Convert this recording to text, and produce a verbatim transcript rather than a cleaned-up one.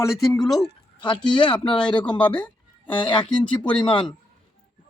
পলিথিনগুলো ফাটিয়ে আপনারা এরকমভাবে এক ইঞ্চি পরিমাণ।